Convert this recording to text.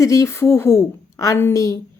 শ্রী ফুহু আন্নি।